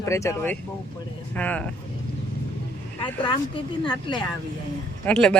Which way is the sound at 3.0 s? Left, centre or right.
Centre.